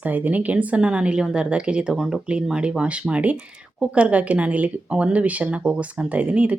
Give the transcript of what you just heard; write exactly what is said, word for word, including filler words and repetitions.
ಇದ್ದೀನಿ. ಗೆಣಸನ್ನು ನಾನಿಲ್ಲಿ ಒಂದು ಅರ್ಧ ಕೆ ಜಿ ತೊಗೊಂಡು ಕ್ಲೀನ್ ಮಾಡಿ ವಾಶ್ ಮಾಡಿ ಕುಕ್ಕರ್ಗೆ ಹಾಕಿ ನಾನಿಲ್ಲಿ ಒಂದು ವಿಷಲ್ನ ಕೂಗಿಸ್ಕೊತಾ ಇದ್ದೀನಿ. ಇದು.